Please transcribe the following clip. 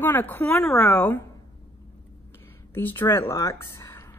I'm gonna cornrow these dreadlocks.